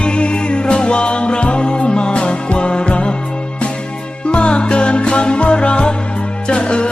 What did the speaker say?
ระหว่างเรามากกว่ารัก มากเกินคำว่ารัก จะเอ่